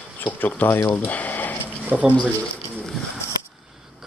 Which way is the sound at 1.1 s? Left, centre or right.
Left.